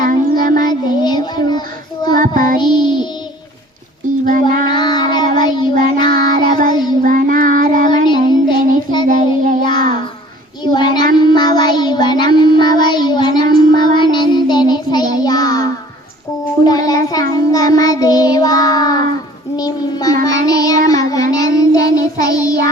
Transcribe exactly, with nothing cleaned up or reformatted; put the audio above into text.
ಸಂಗಮ ದೇವರು ಸ್ವಪರಿ. ಇವನಾರವ ಇವನಾರವ ಇವನಾರವನೆಂದೆನಿಸಿದಯ್ಯ. ಇವನಮ್ಮವ ಇವನಮ್ಮವ ಇವನಮ್ಮವನೆಂದೆನಿಸಯ್ಯ. ಕೂಡಲ ಸಂಗಮ ದೇವಾ, ನಿಮ್ಮ ಮನೆಯ ಮಗನೆಂದೆನಿಸಯ್ಯ.